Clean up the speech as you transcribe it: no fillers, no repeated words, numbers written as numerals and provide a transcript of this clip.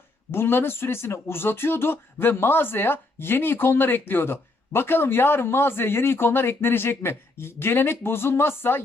Bunların süresini uzatıyordu ve mağazaya yeni ikonlar ekliyordu. Bakalım yarın mağazaya yeni ikonlar eklenecek mi? Gelenek bozulmazsa.